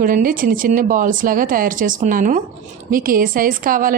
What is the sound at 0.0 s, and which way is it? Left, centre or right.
A woman's voice, right.